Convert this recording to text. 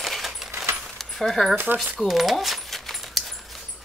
For her for school.